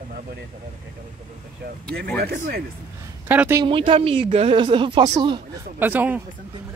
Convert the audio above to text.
É mais bonita, né? Do que aquela de cabelo cacheado. E é melhor que a do Anderson. Cara, eu tenho muita amiga. Eu posso fazer um. Você não tem.